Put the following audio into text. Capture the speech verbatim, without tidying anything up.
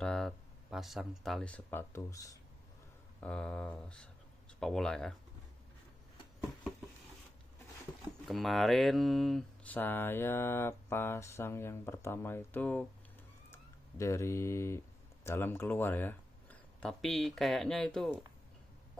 Pasang tali sepatu eh, sepak bola ya. Kemarin saya pasang yang pertama itu dari dalam keluar ya, tapi kayaknya itu.